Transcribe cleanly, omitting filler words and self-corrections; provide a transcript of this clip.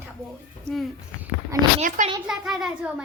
અને મેં પણ એટલા ખાધા છો.